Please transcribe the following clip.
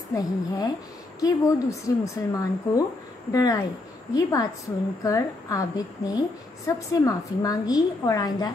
नहीं है कि वो दूसरे मुसलमान को डराए। ये बात सुनकर आबिद ने सबसे माफ़ी मांगी और आइंदा।